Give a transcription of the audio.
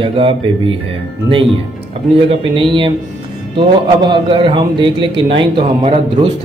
जगह पे भी है, नहीं है, अपनी जगह पे नहीं है। तो अब अगर हम देख लें कि 9 तो हमारा दुरुस्त।